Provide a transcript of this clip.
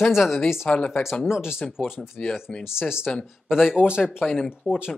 Turns out that these tidal effects are not just important for the Earth-Moon system, but they also play an important